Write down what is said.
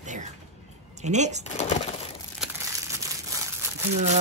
There. Okay, next.